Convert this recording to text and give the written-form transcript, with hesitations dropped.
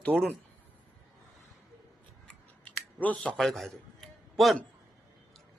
तोडून रोज सकाळी खायचं. पण.